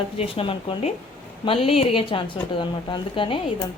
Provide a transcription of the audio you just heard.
చేసినాం అనుకోండి మళ్ళీ ఇరిగే ఛాన్స్ ఉంటుంది అనమాట. అందుకనే ఇదంతా.